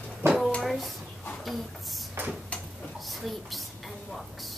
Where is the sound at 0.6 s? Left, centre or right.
Centre.